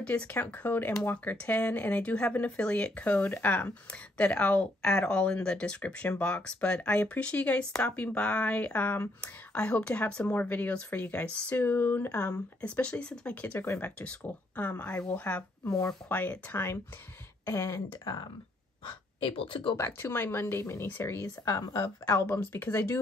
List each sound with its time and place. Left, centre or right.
0.0 s speech: centre
13.6 s speech: left
13.8 s speech: centre
17.5 s speech: left
18.0 s speech: left
19.2 s speech: left
19.8 s speech: left
22.2 s speech: left